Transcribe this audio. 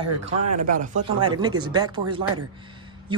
Here crying about a fucking lighter. Niggas back for his lighter. You.